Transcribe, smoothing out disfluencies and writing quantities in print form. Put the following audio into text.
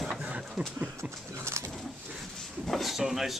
It's so nice.